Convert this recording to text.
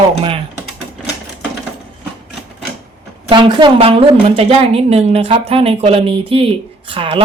ออกมา บางเครื่องบางรุ่นมันจะยากนิดนึงนะครับ ถ้าในกรณีที่ขา